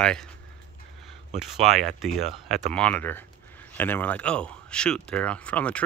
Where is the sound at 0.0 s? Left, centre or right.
Centre.